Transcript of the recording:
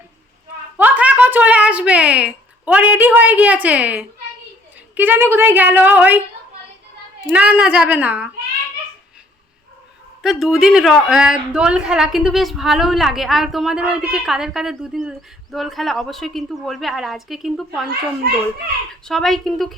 ও থাক, ও চলে আসবে, ও রেডি হয়ে গিয়েছে। কি জানি কোথায় গেল। ওই না না যাবে না। তো দুদিন দোল খেলা কিন্তু বেশ ভালোও লাগে। আর তোমাদের ওইদিকে কাদের কাদের দুদিন দোল খেলা অবশ্যই কিন্তু বলবে। আর আজকে কিন্তু পঞ্চম দোল, সবাই কিন্তু।